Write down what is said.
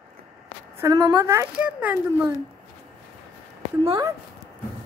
Sana mama vereceğim ben Duman. Duman.